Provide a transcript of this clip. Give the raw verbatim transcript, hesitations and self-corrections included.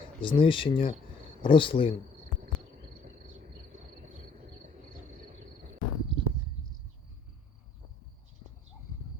Знищення рослин.